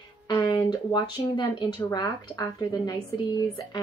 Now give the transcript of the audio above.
And watching them interact after the niceties.